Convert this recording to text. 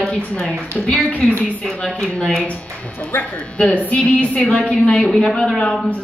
Lucky Tonight. The beer koozies say Lucky Tonight. It's a record. The CDs say Lucky Tonight. We have other albums.